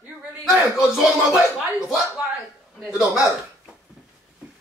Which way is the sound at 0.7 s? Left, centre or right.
Centre.